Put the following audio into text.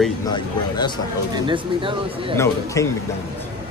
Like, bro, that's like OG. And this McDonald's? Yeah. No, the King McDonald's.